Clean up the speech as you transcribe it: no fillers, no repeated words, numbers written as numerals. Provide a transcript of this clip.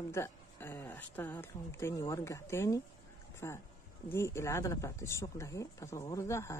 ابدا اشتغلهم تاني وارجع تاني. فدي العدله بتاعت الشغل اهي بتاعت الغرزه.